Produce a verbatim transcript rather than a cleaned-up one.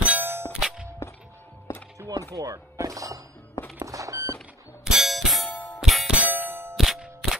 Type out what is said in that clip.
Two one four.